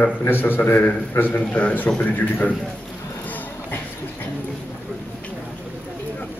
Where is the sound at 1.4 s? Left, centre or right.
Left.